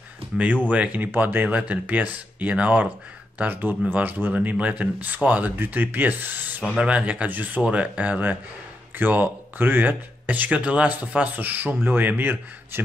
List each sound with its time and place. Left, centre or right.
0.7 s speech: right
1.5 s speech: right
6.8 s speech: right